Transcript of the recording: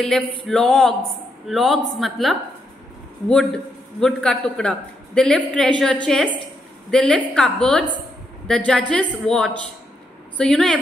Lift logs. Logs matlab wood, wood ka tukda. They lift treasure chest. They lift cupboards. The judges watch. So you know.